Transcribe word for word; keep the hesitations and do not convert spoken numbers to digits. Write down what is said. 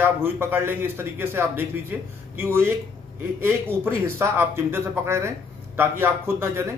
आप रुई पकड़ लेंगे इस तरीके से। आप देख लीजिए कि वो एक एक ऊपरी हिस्सा आप चिमटे से पकड़े रहें ताकि आप खुद ना जलें।